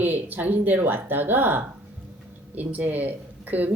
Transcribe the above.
장신대로 왔다가 이제 그.